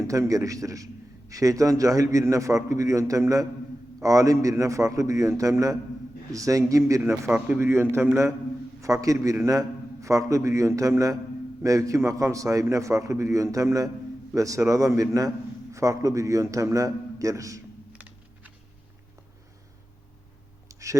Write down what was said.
Yöntem geliştirir. Şeytan cahil birine farklı bir yöntemle, alim birine farklı bir yöntemle, zengin birine farklı bir yöntemle, fakir birine farklı bir yöntemle, mevki makam sahibine farklı bir yöntemle ve sıradan birine farklı bir yöntemle gelir.